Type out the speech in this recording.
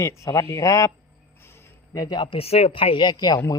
สวัสดีครับ เดี๋ยวจะเอาไปเซอร์ไพรส์ยายแก้วมือ